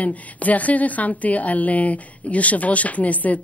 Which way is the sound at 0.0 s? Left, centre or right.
Left.